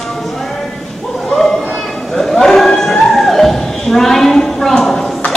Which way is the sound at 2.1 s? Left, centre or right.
Centre.